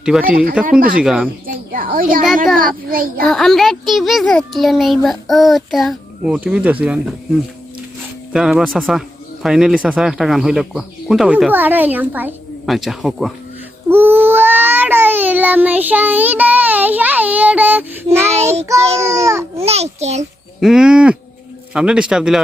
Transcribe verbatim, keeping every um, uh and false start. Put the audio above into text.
টিবাটি এটা কোন দেশি গান? এটা তো আমরা টিভি দেখলো নাই বা ও তো। ও টিভিতে আছে গান। হুম, তা এবার চাচা, ফাইনালি চাচা একটা গান হইলে কোয়া, কোনটা হইতা? গুয়ার হইলাম পাই। আচ্ছা, হোক কোয়া। গুয়ার হইলাম সাইডে সাইডে নাইকেল নাইকেল। হুম, আপনি ডিস্টার্ব দিলে।